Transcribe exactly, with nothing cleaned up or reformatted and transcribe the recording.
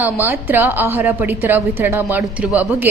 ಮಾತ್ರ ಆಹಾರ ಪಡಿತರ ವಿತರಣಾ ಮಾಡುತ್ತಿರುವ ಬಗ್ಗೆ.